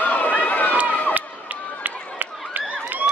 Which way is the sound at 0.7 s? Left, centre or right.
Right.